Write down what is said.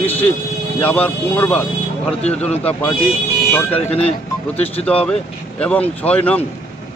নিশ্চিত যে আবার পুনর্বার ভারতীয় জনতা পার্টি সরকার এখানে প্রতিষ্ঠিত হবে এবং 6 নং।